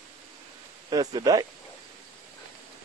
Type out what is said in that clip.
That's the dike.